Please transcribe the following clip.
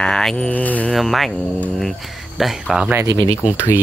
Anh Mạnh đây. Và hôm nay thì mình đi cùng Thùy.